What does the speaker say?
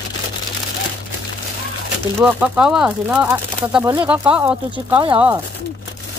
Thì bùa có à thì nó à ta bữa có ô tôi chỉ có rồi.